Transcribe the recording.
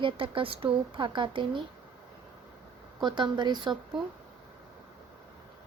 ತಕ್ಕಷ್ಟು ಉಪ್ಪು ಹಾಕತ್ತೀನಿ. ಕೊತ್ತಂಬರಿ ಸೊಪ್ಪು.